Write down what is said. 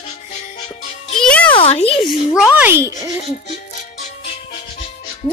Yeah, he's right.